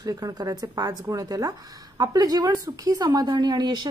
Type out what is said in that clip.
लेखन करायचे, 5 गुण त्याला. आपले जीवन सुखी, समाधानी आणि यशस्वी.